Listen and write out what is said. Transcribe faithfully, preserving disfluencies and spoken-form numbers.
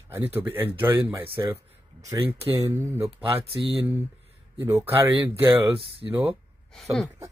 I need to be enjoying myself, drinking, you know, partying, you know, carrying girls, you know. Some,